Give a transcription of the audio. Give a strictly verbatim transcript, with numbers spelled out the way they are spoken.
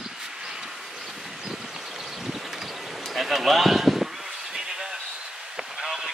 And the last proves to be the best.